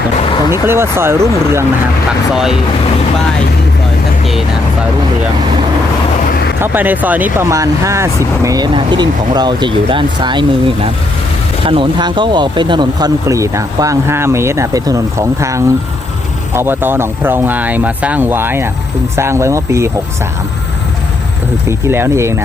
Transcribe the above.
ตรงนี้เขาเรียกว่าซอยรุ่งเรืองนะครับปากซอยมีป้ายชื่อซอยชัดเจนนะซอยรุ่งเรือง เข้าไปในซอยนี้ประมาณ 50 เมตรนะที่ดินของเราจะอยู่ด้านซ้ายมือนะ ถนนทางเข้าออกเป็นถนนคอนกรีตนะกว้าง 5 เมตรนะเป็นถนนของทาง อบตหนองเพรางายมาสร้างไว้นะเพิ่งสร้างไว้เมื่อปี 63 ก็คือปีที่แล้วนี่เองนะ